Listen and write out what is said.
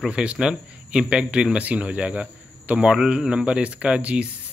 Professional impact drill machine हो जाएगा। तो मॉडल नंबर इसका जी।